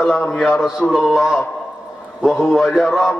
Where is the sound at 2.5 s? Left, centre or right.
Centre.